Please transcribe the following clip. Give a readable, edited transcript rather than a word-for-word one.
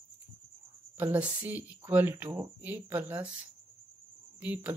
plus c equal to a plus b plus।